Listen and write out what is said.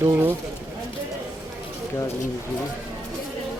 Dolu. Gördüğünüz gibi.